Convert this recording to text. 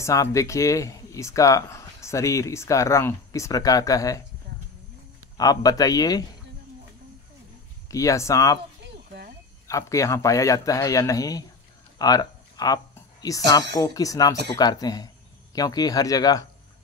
सांप देखिए, इसका शरीर, इसका रंग किस प्रकार का है। आप बताइए कि यह सांप आपके यहाँ पाया जाता है या नहीं, और आप इस सांप को किस नाम से पुकारते हैं, क्योंकि हर जगह।